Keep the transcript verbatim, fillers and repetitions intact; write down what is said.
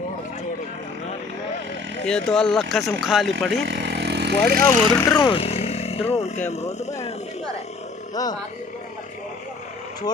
ये तो अल्लाह कसम खाली पड़ी। अब वो तो drone drone camera तो हाँ।